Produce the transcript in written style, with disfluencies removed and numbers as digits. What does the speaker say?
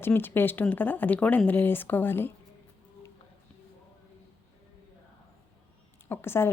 పచ్చిమిర్చి పేస్ట్ ఉంది కదా, అది కూడా ఇందులో వేసుకోవాలి. ఒక్కసారి.